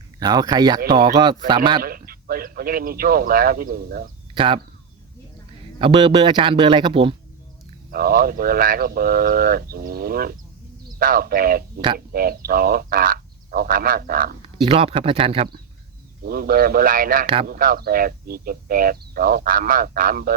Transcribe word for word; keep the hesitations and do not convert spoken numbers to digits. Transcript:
เอาใครอยากต่อก็สามารถ ก็ก็จะได้มีโชคนะที่หนึ่งนะ ครับ เอาเบอร์เบอร์อาจารย์เบอร์อะไรครับผม อ๋อเบอร์ไลน์ก็เบอร์ศูนย์เก้าแปดสี่เจ็ดแปดสองสามสองสามห้าสาม อีกรอบครับอาจารย์ครับ ศูนย์เบอร์เบอร์ไลน์นะ ครับ ศูนย์เก้าแปดสี่เจ็ดแปดสองสามห้าสามเบอร์